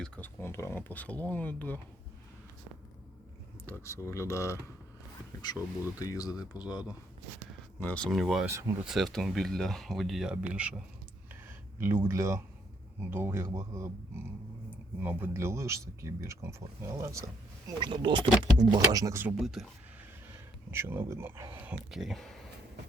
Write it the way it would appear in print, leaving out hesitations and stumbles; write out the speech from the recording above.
Сітка з контурами по салону йде. Так це виглядає, якщо ви будете їздити позаду. Ну, я сумніваюся, бо це автомобіль для водія більше. Люк для довгих, мабуть, для лиж такий більш комфортний, але це можна доступ в багажник зробити. Нічого не видно. Окей.